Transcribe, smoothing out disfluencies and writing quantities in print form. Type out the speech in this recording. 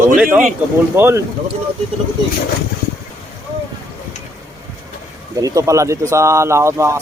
Ulit oh, kabulbol. Ganito pala dito sa laot mga.